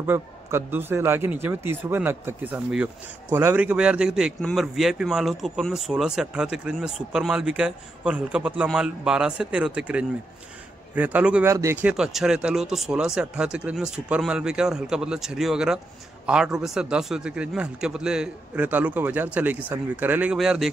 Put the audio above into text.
रुपये कद्दू से ला के नीचे में 30 रुपये नग तक किसान भाइयों। कोल्हापुरी के बाजार देखें तो एक नंबर VIP माल हो तो ऊपर में 16 से 18 तक रेंज में सुपर माल बिका है और हल्का पतला माल 12 से 13 तक रेंज में। रेतालू के बाजार देखें तो अच्छा रेतालू हो तो 16 से 18 तक रेंज में सुपर माल बिका है और हल्का पतला छर्री वगैरह 8 रुपये से 10 रुपये तक रेंज में हल्के पतले रेतालू का बाजार चले किसान भी। करेले के बाजार देख।